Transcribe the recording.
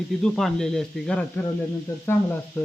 ती धूप आणलेली असते, घरात फिरवल्यानंतर चांगलं असतं.